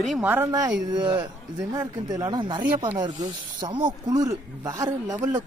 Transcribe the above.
பெரிய மரம் தான் இது. இது என்ன இருக்குன்னு தெரியல, ஆனால் நிறைய பணம் இருக்கு. செம குளிர், வேற லெவல்ல.